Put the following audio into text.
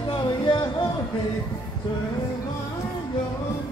到也嘿，春花有。